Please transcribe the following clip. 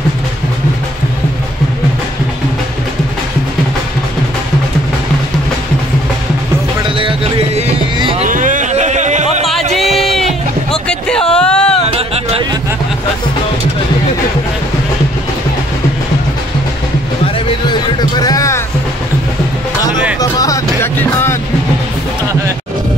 ओ पाजी, ओ कितने हो? हमारे बीच में यूट्यूबर है। जैकी मान।